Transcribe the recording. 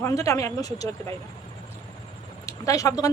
গন্ধটা আমি একদম সহ্য করতে পারি না, তাই সব দোকান।